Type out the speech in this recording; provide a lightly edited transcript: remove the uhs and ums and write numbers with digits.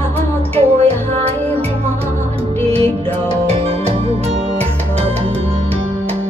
Thôi hái hoa đi đầu Phật.